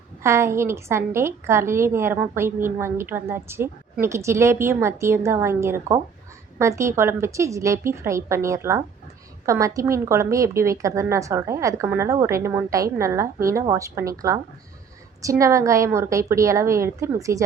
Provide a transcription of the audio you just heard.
Hi, இன்றைக்கி Sunday. காலையிலே நேரமாக போய் மீன் வாங்கிட்டு வந்தாச்சு. இன்றைக்கி ஜிலேபியும் மத்தியும் தான் வாங்கியிருக்கோம். மத்திய குழம்பு வச்சு ஜிலேபி ஃப்ரை பண்ணிடலாம். இப்போ மத்தி மீன் குழம்பு எப்படி வைக்கிறதுன்னு நான் சொல்கிறேன். அதுக்கு முன்னால் ஒரு 2-3 டைம் நல்லா மீனை வாஷ் பண்ணிக்கலாம். சின்ன வெங்காயம் ஒரு கைப்பிடி அளவு எடுத்து மிக்ஸி.